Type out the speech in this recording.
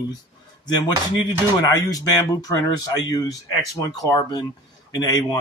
Then what you need to do, and I use Bambu printers, I use X1 Carbon and A1.